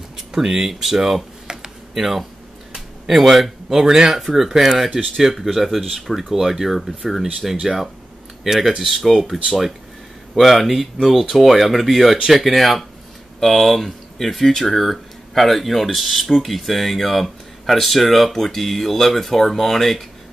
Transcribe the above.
It's pretty neat. So, you know. Anyway, over now, I figured I'd pan out this tip because I thought this was a pretty cool idea. I've been figuring these things out. And I got this scope. It's like, wow, neat little toy. I'm going to be checking out in the future here how to, you know, this Spooky thing, how to set it up with the 11th harmonic.